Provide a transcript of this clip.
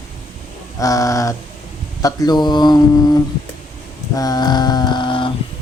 At tatlong